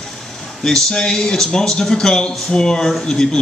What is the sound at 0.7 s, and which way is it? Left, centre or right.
Speech, centre.